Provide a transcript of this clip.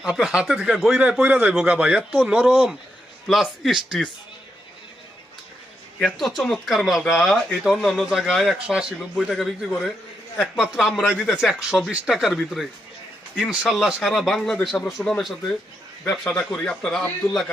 আপনার হাতে থেকে গইরায় পইরা যাইব গা ভাই, এত নরম প্লাস স্টিচ, এত চমৎকার মালটা। এটা অন্যান্য জায়গায় 180-90 টাকা বিক্রি করে, একমাত্র আমরাই দিতেছি 120 টাকার ভিতরে। ইনশাল্লাহ সারা বাংলাদেশ আমরা সুনামের সাথে ব্যবসাটা করি। আপনারা আব্দুল্লাহ।